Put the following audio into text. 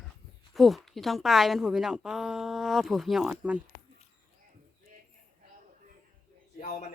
ผู้อยู่ทางปลายมันผู้พี่น้องป้อผู้ยอดมัน สิเอามัน